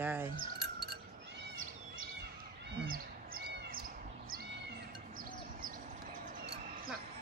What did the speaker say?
ได้